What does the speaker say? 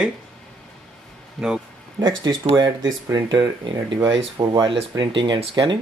Now next is to add this printer in a device for wireless printing and scanning.